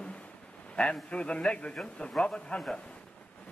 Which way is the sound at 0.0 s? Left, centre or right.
Left.